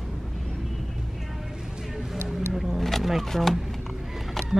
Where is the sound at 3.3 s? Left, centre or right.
Centre.